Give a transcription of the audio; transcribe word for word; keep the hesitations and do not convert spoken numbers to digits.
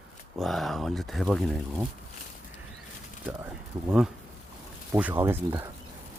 와, 완전 대박이네, 이거. 자, 이거는 모셔가겠습니다.